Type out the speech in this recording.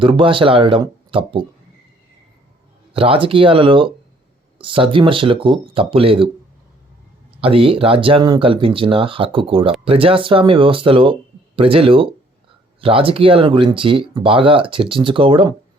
దుర్భాషలాడడం తప్పు. రాజకీయాలలో సద్విమర్శలకు తప్పు లేదు. అది రాజ్యాంగం కల్పించిన హక్కు కూడా. ప్రజాస్వామ్య వ్యవస్థలో ప్రజలు రాజకీయాలను గురించి బాగా చర్చించుకోవడం.